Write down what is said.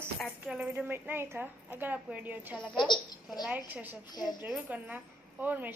आज के वाले वीडियो में इतना ही था। अगर आपको वीडियो अच्छा लगा तो like share subscribe जरूर करना और मैं।